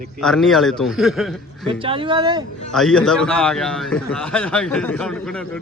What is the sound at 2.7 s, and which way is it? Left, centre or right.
A man's voice, centre.